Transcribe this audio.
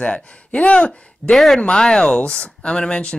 That. You know, Darren Miles, I'm going to mention.